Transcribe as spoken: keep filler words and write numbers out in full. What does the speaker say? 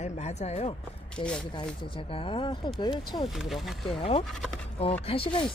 맞아요. 네, 여기다 이제 제가 흙을 채워주도록 할게요. 어, 가시가 있.